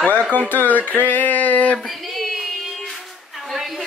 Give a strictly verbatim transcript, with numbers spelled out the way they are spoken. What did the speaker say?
Welcome to the crib.